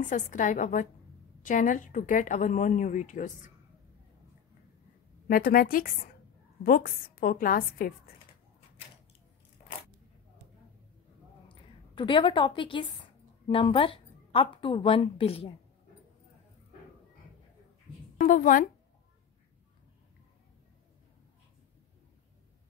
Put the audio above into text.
Subscribe our channel to get our more new videos. Mathematics books for class 5th. Today our topic is number up to 1 billion. Number 1.